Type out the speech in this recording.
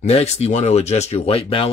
Next, you want to adjust your white balance.